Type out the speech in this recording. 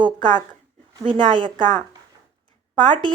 Gokak Vinayaka. Patil.